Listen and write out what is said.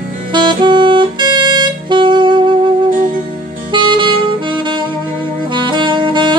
(no speech)